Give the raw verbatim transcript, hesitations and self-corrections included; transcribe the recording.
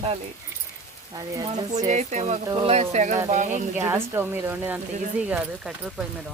అది అడ్జస్ట్ చేసుకుంటూ ఉండాలి. గ్యాస్ స్టవ్ మీద వండేదంత ఈజీ కాదు కట్టెల పొయ్యి మీద.